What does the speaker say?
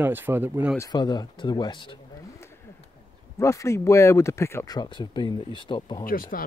We know it's further to the west. Roughly where would the pickup trucks have been that you stopped behind? Just that.